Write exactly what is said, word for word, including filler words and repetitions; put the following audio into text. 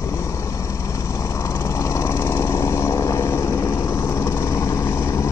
(no speech)